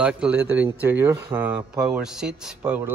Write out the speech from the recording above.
Black leather interior, power seats, power.